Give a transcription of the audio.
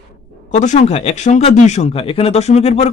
কত সংখ্যা? এক সংখ্যা, দুই সংখ্যা। এখানে দশমিকের পরে।